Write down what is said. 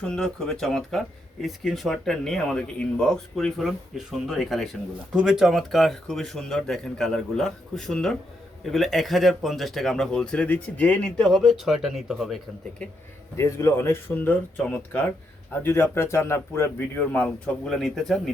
সুন্দর, খুবই চমৎকার। স্ক্রিনশটটা নিয়ে আমাদেরকে ইনবক্স করে ফেলুন। এই সুন্দর এই কালেকশনগুলো খুবই চমৎকার, খুবই সুন্দর। দেখেন কালারগুলো খুব সুন্দর। এগুলো 1050 টাকা আমরা হোলসেলে দিচ্ছি। যে নিতে হবে 6টা নিতে হবে এখান থেকে। ড্রেসগুলো অনেক সুন্দর, চমৎকার। আর যদি আপনারা চান না পুরো ভিডিওর মাল সবগুলো নিতে চান।